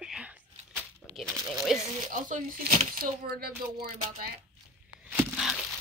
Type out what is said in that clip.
I'm getting it anyways. Yeah, also, if you see some silver in them, don't worry about that.